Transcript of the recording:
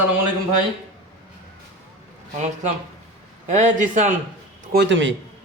আসসালামু আলাইকুম ভাই। ওয়ালাইকুম আসসালাম। এ জিসান, কই তুমি?